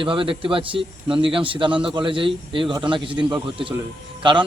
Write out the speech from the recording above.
যেভাবে দেখতে পাচ্ছি নন্দীগ্রাম সীতানন্দ কলেজেই এই ঘটনা কিছুদিন পর ঘটতে চলবে। কারণ।